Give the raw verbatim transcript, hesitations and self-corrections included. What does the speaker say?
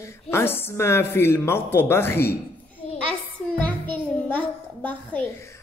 أسمى في المطبخ. أسمى في المطبخ.